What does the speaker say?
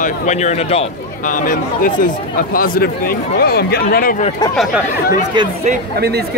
When you're an adult. And this is a positive thing. Whoa, I'm getting run over. These kids, see? I mean, these kids.